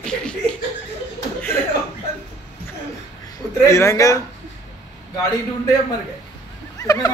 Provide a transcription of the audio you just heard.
उतरे, गाड़ी ढूंढे, मर गए।